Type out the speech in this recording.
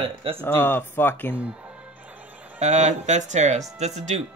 That's a dupe. Oh, fucking. That's Terra's. That's a dupe.